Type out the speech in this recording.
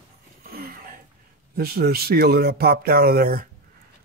This is a seal that I popped out of there.